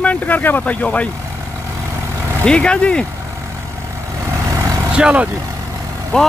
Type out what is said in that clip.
Comment करके बताइयो भाई, ठीक है जी। चलो जी।